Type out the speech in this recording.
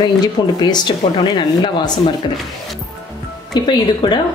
இஞ்சி பூண்டு பேஸ்ட்டு போட்டோடனே நல்லா வாசமாக இருக்குது. இப்போ இது கூட